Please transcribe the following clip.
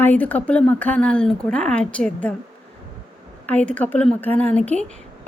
5 కప్పుల మఖానాలను కూడా యాడ్ చేద్దాం. 5 కప్పుల మఖానానికి.